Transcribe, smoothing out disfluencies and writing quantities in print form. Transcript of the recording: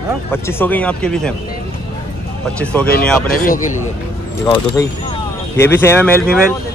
2500 के ही आपके भी सेम, 2500 के लिए आपने भी। 2500 के लिए। दिखाओ तो सही, ये भी सेम है मेल फीमेल।